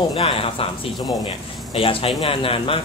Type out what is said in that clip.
งได้ครับ 3-4 ชั่วโมงเนี่ย แต่อย่าใช้งานนานมาก